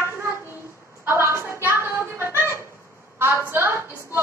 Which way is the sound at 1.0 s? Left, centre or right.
Right.